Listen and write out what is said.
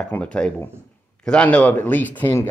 On the table. Because I know of at least 10.